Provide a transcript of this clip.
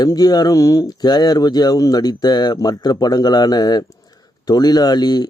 எம்ஜிஆரும் KR விஜயாவும் நடித்த மற்ற படங்களான தொழிலாளி,